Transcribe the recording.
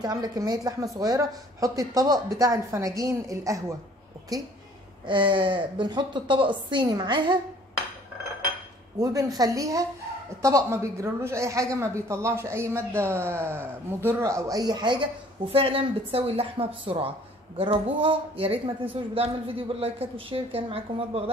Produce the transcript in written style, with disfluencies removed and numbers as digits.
عامله كمية لحمه صغيرة حطي الطبق بتاع الفناجين القهوة. Okay، بنحط الطبق الصيني معاها وبنخليها، الطبق ما بيجرالوش اي حاجة، ما بيطلعش اي مادة مضرة أو اي حاجة، وفعلا بتسوي اللحمة بسرعة. جربوها، يا ريت ما تنسوش بدعم الفيديو باللايكات وال share. كان معاكم مطبخ.